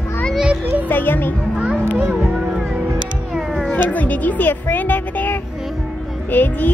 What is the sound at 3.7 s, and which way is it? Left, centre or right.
A child's voice, left.